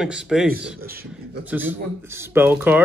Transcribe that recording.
Space. That's a good one. Spell card.